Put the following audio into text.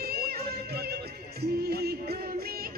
স্নিগ্ধ।